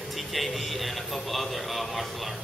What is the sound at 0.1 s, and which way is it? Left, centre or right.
Speech, centre.